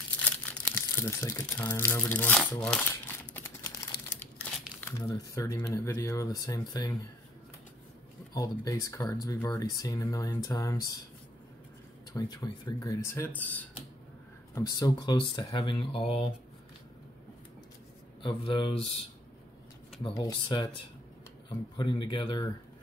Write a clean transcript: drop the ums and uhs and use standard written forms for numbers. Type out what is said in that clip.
Just for the sake of time, nobody wants to watch another 30-minute video of the same thing. All the base cards we've already seen a million times. 2023 Greatest Hits. I'm so close to having all of those, the whole set. I'm putting together.